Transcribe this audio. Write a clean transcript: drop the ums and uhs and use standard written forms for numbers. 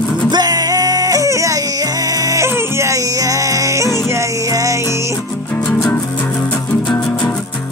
Bay.